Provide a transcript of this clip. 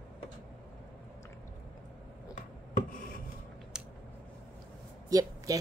Yep,